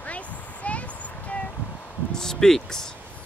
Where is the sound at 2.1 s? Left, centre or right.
Centre.